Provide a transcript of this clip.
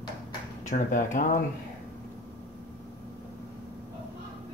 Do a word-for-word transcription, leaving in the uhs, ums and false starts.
Turn it back on.